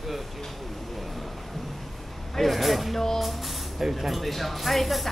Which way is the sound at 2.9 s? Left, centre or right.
Centre.